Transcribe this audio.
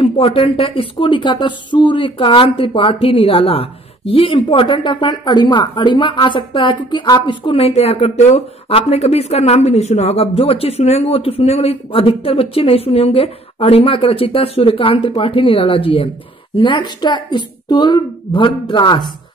Important है, इसको लिखा था सूर्यकांत त्रिपाठी निराला। ये इंपॉर्टेंट है फ्रेंड। अड़िमा, अड़िमा आ सकता है क्योंकि आप इसको नहीं तैयार करते हो, आपने कभी इसका नाम भी नहीं सुना होगा। जो बच्चे सुने होंगे वो तो सुने होंगे, लेकिन अधिकतर बच्चे नहीं सुने होंगे। अड़िमा के रचयिता सूर्यकांत त्रिपाठी निराला जी है। नेक्स्ट है स्थूल भद्रास।